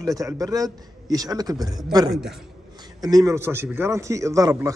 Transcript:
تاع البراد يشعل لك البراد. براد داخل. ال numéro sachet بال garantie ضرب.